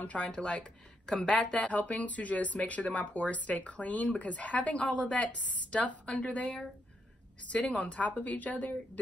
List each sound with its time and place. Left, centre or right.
0.0 s speech: left
1.7 s speech: left